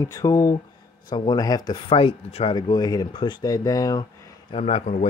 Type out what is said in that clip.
Tool, so I'm going to have to fight to try to go ahead and push that down. And I'm not going to